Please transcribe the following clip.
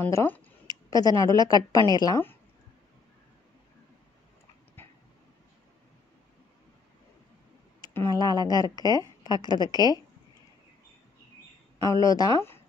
வந்துடும். இப்போ இதை நடுவில் கட் பண்ணிடலாம். நல்லா அழகாக இருக்குது பார்க்குறதுக்கே. அவ்வளோதான்.